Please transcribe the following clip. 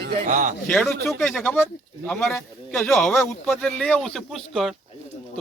ખેડૂત શું કહે છે ખબર અમારે કે જો હવે ઉત્પાદન લઈ આવવું છે પુષ્કળ.